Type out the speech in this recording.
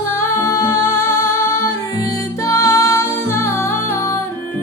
Dağlar.